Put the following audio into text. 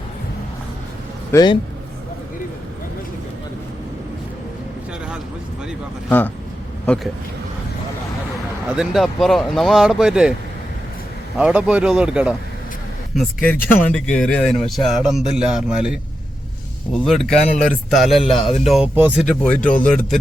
فين؟ الشارع هذا مسجد غريب آخر. ആ, ഓക്കെ. അതിന്റെ അപ്പുറം നമ്മൾ അവിടെ പോയിട്ട് ഒന്നും എടുക്കടാ. നിസ്കരിക്കാൻ വേണ്ടി കയറിയതിന്, പക്ഷെ അവിടെ എന്തല്ല പറഞ്ഞാല് ഒന്നും എടുക്കാനുള്ള ഒരു സ്ഥലമല്ല. അതിന്റെ ഓപ്പോസിറ്റ് പോയിട്ട് ഒന്നും എടുത്തിട്ട്.